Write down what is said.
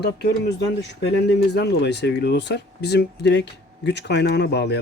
Adaptörümüzden de şüphelendiğimizden dolayı sevgili dostlar, bizim direkt güç kaynağına bağlayalım.